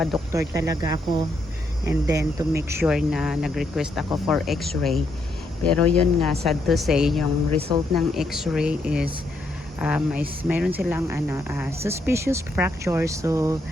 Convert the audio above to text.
Doktor talaga ako and then to make sure na nag-request ako for x-ray. Pero yun nga, sad to say, yung result ng x-ray is mayroon silang suspicious fracture. So